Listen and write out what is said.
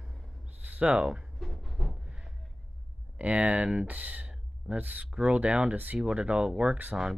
So, and let's scroll down to see what it all works on.